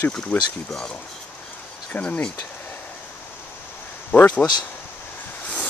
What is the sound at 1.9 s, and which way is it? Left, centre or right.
Speech, left.